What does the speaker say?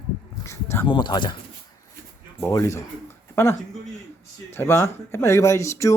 자, 한 번만 더 하자. 멀리서. 햇반아, 잘 봐. 햇반 여기 봐야지. 집중.